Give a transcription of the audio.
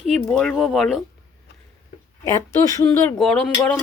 কি বলবো বলো, এত সুন্দর গরম গরম।